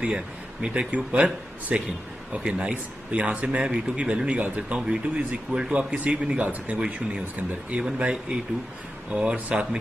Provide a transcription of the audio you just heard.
है? Meter cube per second. Okay, nice. तो यहाँ से मैं V2 की वैल्यू निकाल सकता हूँ। V2 is equal to, आप किसी भी निकाल सकते हैं, कोई इशू नहीं है उसके अंदर, A1 by A2 और साथ में।